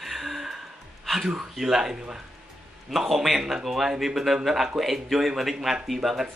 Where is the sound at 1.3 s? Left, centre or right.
Centre.